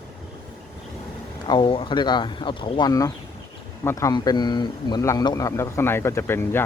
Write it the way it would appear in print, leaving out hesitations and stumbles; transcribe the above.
เอาเขาเรียกว่าเอาเถาวัลย์เนาะ มาทำเป็นเหมือนรังนกนะครับ แล้วก็ข้างในก็จะเป็นหญ้า